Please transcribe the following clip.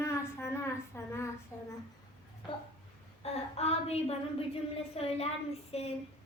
Sana, sana, sana. Abi, bana bir cümle söyler misin?